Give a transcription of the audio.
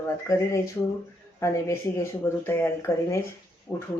શરૂઆત કરી રહી છું અને બેસી ગઈ છું બધું તૈયારી કરીને જ ઉઠવું.